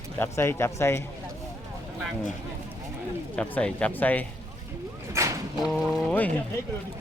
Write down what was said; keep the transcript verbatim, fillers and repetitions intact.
จับใส่จับใส่ อืม จับใส่จับใส่ โอ้ย